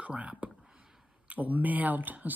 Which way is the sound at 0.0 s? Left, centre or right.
Right.